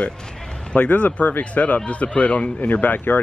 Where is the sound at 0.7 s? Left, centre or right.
Left.